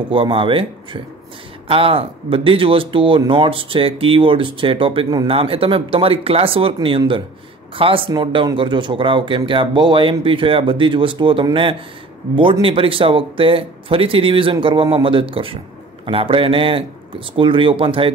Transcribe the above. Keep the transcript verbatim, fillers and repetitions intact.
મૂકવામાં આવે છે. આ બધી જ વસ્તુઓ, નોટ્સ છે, કીવર્ડ્સ છે, ટોપિકનું નામ, એ તમે તમારી ક્લાસ વર્કની અંદર ખાસ નોટ ડાઉન કરજો છોકરાઓ, કેમ કે આ બહુ આઈએમપી છે. આ બધી જ વસ્તુઓ તમને બોર્ડની પરીક્ષા વખતે ફરીથી રિવિઝન કરવામાં મદદ કરશે અને આપણે એને સ્કૂલ રીઓપન થાય.